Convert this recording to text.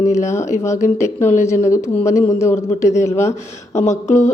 ಏನಿಲ್ಲ, ಇವಾಗಿನ ಟೆಕ್ನಾಲಜಿ ಅನ್ನೋದು ತುಂಬಾ ಮುಂದುವರ್ದ್ಬಿಟ್ಟಿದೆ ಅಲ್ವಾ? ಆ ಮಕ್ಕಳು.